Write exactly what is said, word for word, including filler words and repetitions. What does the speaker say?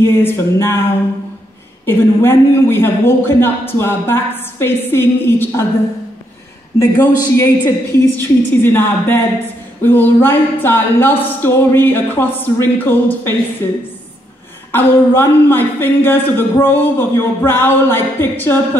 Years from now, even when we have woken up to our backs facing each other, negotiated peace treaties in our beds, we will write our love story across wrinkled faces. I will run my fingers to the grove of your brow like picture.